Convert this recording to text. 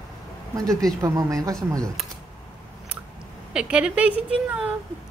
Manda um beijo pra mamãe, gosta, mandou? Eu quero beijo de novo.